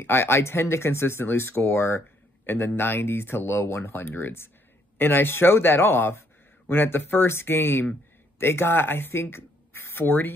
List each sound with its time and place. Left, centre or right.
0.0 s speech: left